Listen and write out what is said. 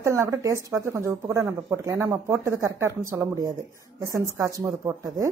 பத்தலைனா கூட டேஸ்ட் பார்த்து கொஞ்சம் உப்பு கூட நம்ம போட்டுக்கலாம். ஏன்னா நம்ம போட்டது கரெக்டாக இருக்குன்னு சொல்ல முடியாது, எசன்ஸ் காய்ச்சும் போது போட்டது.